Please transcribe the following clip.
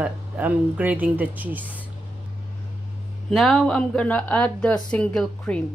I'm grating the cheese. Now I'm gonna add the single cream.